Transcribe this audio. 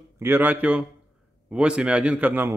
Gear ratio 8,1 к 1.